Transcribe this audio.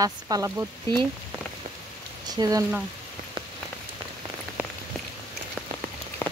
গাছপালা ভর্তি, সেজন্য।